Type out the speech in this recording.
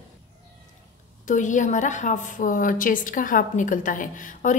तो ये हमारा हाफ चेस्ट का हाफ निकलता है। और